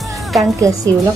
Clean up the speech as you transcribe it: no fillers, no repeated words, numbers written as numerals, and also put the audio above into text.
การเกิดสิวและ